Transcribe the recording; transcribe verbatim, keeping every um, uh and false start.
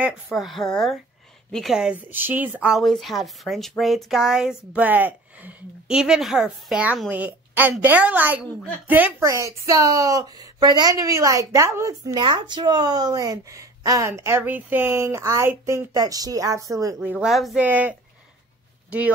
For her, because she's always had French braids, guys, but mm-hmm. even her family, and they're like different. So for them to be like, that looks natural and um, everything, I think that she absolutely loves it. Do you